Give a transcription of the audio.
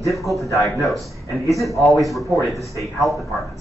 Difficult to diagnose and isn't always reported to state health departments.